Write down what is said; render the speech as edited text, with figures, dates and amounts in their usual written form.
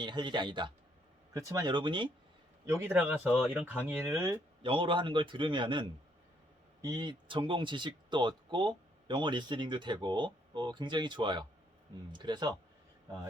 할 일이 아니다. 그렇지만 여러분이 여기 들어가서 이런 강의를 영어로 하는 걸 들으면은 이 전공 지식도 얻고 영어 listening도 되고 굉장히 좋아요. 그래서